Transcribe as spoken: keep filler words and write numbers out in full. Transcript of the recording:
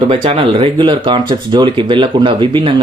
My channel. Regular concepts జోలికి వెళ్లకుండా విభిన్నంగా.